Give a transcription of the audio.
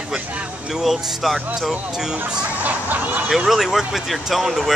With new old stock tubes. He'll really work with your tone to where